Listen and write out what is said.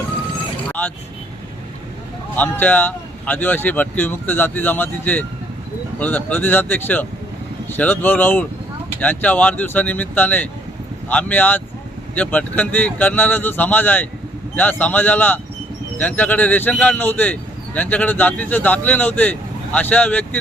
आज आमच्या आदिवासी भटके विमुक्त जाती जमातीचे प्रदेशाध्यक्ष शरदभाऊ राऊळ यांच्या वाढदिवसानिमित्ताने आम्ही आज जे भटकंती करणारा जो समाज आहे, त्या समाजाला ज्यांच्याकडे रेशन कार्ड नव्हते, ज्यांच्याकडे जातीचे दाखले नव्हते, अशा व्यक्ती.